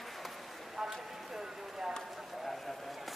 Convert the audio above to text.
Al servizio Giulia.